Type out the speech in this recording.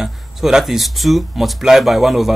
So that is 2 multiplied by 1 over.